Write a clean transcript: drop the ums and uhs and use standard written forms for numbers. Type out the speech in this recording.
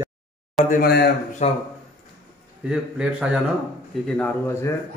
মানে সব এই যে প্লেট সাজানো, কি কি নাড়ু আছে।